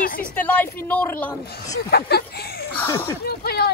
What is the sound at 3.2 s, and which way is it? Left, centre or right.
Speech, left.